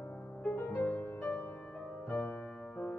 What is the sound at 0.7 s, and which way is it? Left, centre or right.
Music, left.